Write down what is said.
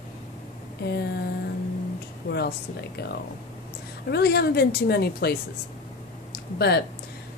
And where else did I go? I really haven't been too many places. But